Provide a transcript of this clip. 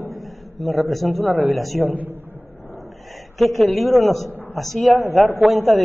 Me representó una revelación, que es que el libro nos hacía dar cuenta de